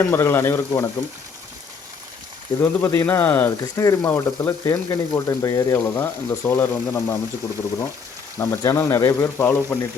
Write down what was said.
நண்பர்கள் அனைவருக்கும் வணக்கம். இது வந்து பார்த்திங்கன்னா கிருஷ்ணகிரி மாவட்டத்தில் தேன்கனிக்கோட்டைன்ற ஏரியாவில் தான் இந்த சோலார் வந்து நம்ம அமைச்சு கொடுத்துருக்குறோம். நம்ம சேனல் நிறைய பேர் ஃபாலோ பண்ணிட்டு.